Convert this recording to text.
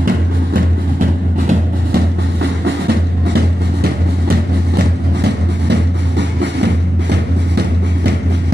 (no speech)